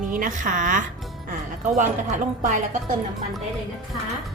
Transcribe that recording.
นี้นะคะแล้วก็วางกระทะลงไปแล้วก็เติมน้ำมันได้เลยนะคะ